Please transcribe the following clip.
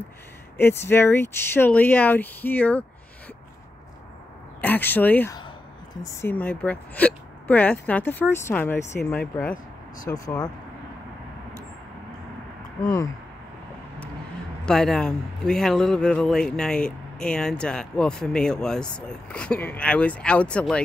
It's very chilly out here. Actually, I can see my breath. Not the first time I've seen my breath so far. But we had a little bit of a late night, and well, for me it was like I was out till like